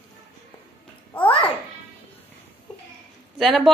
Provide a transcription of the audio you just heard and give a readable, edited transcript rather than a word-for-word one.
Zainab.